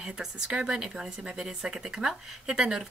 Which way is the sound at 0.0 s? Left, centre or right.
Centre.